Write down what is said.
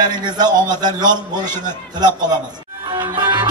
Ishlaringizda omadlar yor bo'lishini tilab qolamiz.